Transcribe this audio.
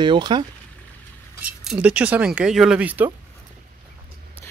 Hoja. De hecho, ¿saben qué? Yo lo he visto.